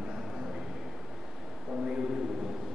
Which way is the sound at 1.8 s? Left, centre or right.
Centre.